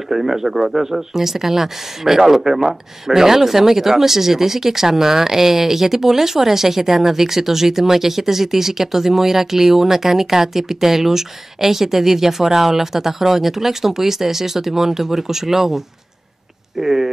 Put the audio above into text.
Καλημέρα στους ακροατές σας. Να είστε καλά. Μεγάλο θέμα. Μεγάλο θέμα και το έχουμε συζητήσει και ξανά, γιατί πολλές φορές έχετε αναδείξει το ζήτημα και έχετε ζητήσει και από το Δήμο Ηρακλείου να κάνει κάτι επιτέλους. Έχετε δει διαφορά όλα αυτά τα χρόνια, τουλάχιστον που είστε εσείς στο τιμόνι του Εμπορικού Συλλόγου;